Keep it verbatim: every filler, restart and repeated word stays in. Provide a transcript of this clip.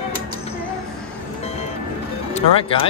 All right, guys.